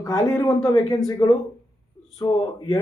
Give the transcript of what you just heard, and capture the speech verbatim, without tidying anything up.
ಖಾಲಿ ಇರುವಂಥ ವೇಕೆನ್ಸಿಗಳು ಸೊ.